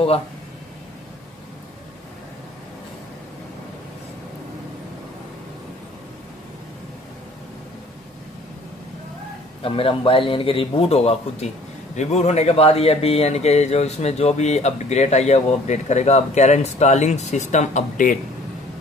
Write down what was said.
होगा। अब मेरा मोबाइल यानी कि रिबूट होगा खुद ही। रिबूट होने के बाद ये अभी यानी कि जो इसमें जो भी अपग्रेड आई है वो अपडेट करेगा। अब कह रहा है installing system update.